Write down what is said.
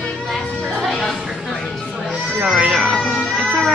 You all right? Okay. It's all right.